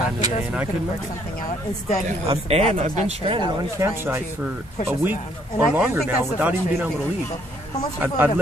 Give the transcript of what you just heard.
Today, and I couldn't make it. Something out. Instead, he And I've been stranded on campsite for a week or longer now without even being able to leave. I've